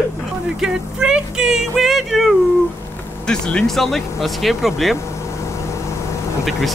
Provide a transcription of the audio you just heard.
Wanna get freaky with you. Het is linkshandig, maar dat is geen probleem. Want ik wist.